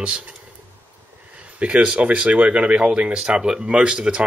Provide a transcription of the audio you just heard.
Because obviously we're going to be holding this tablet most of the time.